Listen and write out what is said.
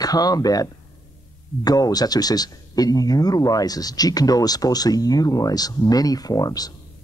Combat goes, that's what it says, it utilizes, Jeet Kune Do is supposed to utilize many forms.